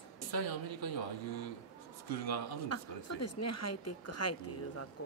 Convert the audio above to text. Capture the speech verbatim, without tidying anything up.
実際アメリカにはああいうスクールがあるんですかね。そうですね、ハイテックハイという学校。